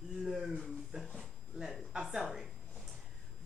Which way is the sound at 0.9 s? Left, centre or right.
Right.